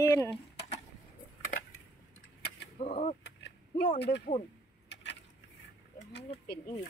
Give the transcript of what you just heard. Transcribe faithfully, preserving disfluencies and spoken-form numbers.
น โยนไปพุ่น มันก็เป็นอีหยัง